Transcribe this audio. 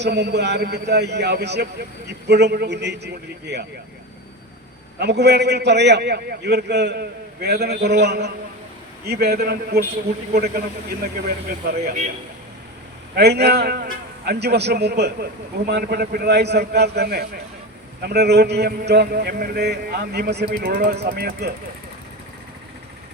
മുമ്പ് ആരംഭിച്ച ഈ ആവശ്യം ഇപ്പോഴും ഉന്നയിച്ചുകൊണ്ടിരിക്കുകയാണ്. നമുക്ക് വേണമെങ്കിൽ പറയാം, ഇവർക്ക് വേതനം കുറവാണ്, ഈ വേതനം കുറച്ച് കൂട്ടിക്കൊടുക്കണം എന്നൊക്കെ വേണമെങ്കിൽ പറയാം. കഴിഞ്ഞ 5 വർഷം മുമ്പ് ബഹുമാനപ്പെട്ട പിണറായി സർക്കാർ തന്നെ നമ്മുടെ റോജി എം ജോൺ എംഎൽഎ ആ നിയമസഭയിലുള്ള സമയത്ത്.